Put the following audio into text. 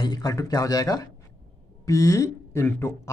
Equal to क्या हो जाएगा, P into.